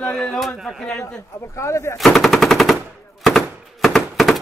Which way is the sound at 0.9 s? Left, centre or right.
Left.